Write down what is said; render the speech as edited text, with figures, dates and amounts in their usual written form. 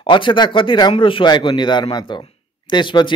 अक्षता कति राम्रो सुहाएको निधारमा त। त्यसपछि।